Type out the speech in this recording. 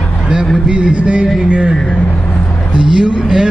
That would be the staging area. The U.S.